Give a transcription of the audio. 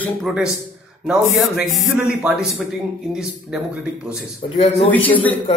Protest. Now we are regularly participating in this democratic process. But you have no issues with